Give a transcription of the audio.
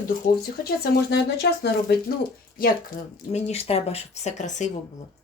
В духовці, хоча це можна одночасно робити, ну, як мені ж треба, щоб все красиво було.